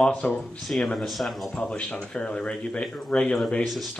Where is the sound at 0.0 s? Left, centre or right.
Centre.